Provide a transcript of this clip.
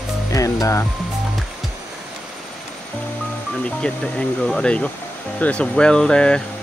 And let me get the angle. Oh, there you go. So there's a well there.